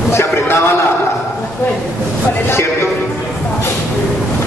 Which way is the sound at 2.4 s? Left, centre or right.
Left.